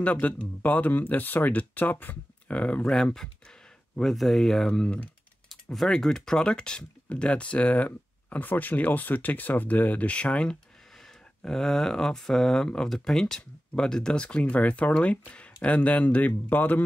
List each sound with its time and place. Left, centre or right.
0.0 s speech: left
2.5 s speech: centre
2.9 s speech: centre; by 16.8 s left